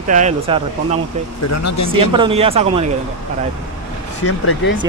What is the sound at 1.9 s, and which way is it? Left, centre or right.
Speech, centre.